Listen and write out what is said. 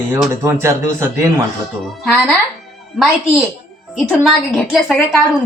एवढे 2-4 दिवसात देईन म्हटलं तो. हा ना, माहितीये, इथून मागे घेतले सगळे काढून.